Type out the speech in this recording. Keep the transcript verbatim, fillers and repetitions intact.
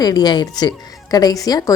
Ready ஆயிடுச்சு. கடைசியாக.